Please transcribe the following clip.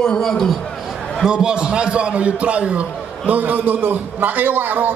Round. No, boss, nice one. You try, oh. No. Na AY run.